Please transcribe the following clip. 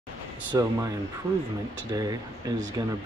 So my improvement today is going to